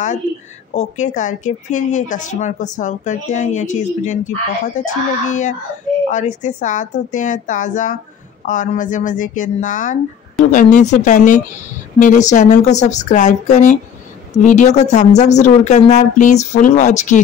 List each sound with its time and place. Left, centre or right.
0.7 s speech: left